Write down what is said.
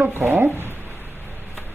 Oko.